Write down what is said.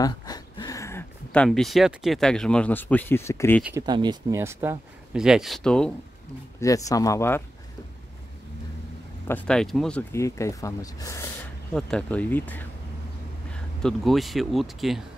Там беседки, также можно спуститься к речке, там есть место. Взять стол, взять самовар, поставить музыку и кайфануть. Вот такой вид. Тут гуси, утки.